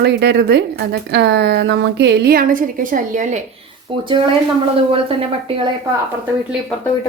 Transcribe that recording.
ഇടരുത്. അതൊക്കെ നമുക്ക് എലിയാണ് ശരിക്കും ശല്യം അല്ലേ. പൂച്ചകളെയും നമ്മളതുപോലെ തന്നെ പട്ടികളെ ഇപ്പോൾ അപ്പുറത്തെ വീട്ടിൽ ഇപ്പുറത്തെ വീട്ടിൽ.